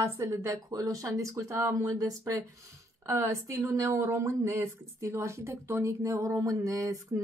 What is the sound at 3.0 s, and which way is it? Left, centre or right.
A woman's voice, right.